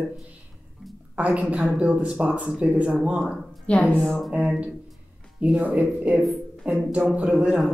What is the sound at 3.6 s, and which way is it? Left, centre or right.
Speech, centre.